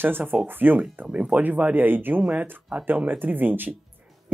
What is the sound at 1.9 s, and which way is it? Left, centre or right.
Speech, right.